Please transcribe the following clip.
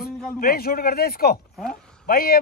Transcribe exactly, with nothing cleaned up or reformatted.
Prince shoot कर दे इसको भाई ये।